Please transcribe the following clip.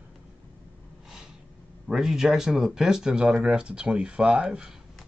Reggie Jackson of the Pistons autographed to 25.